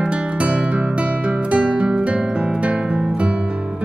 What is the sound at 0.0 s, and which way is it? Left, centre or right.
Music, right.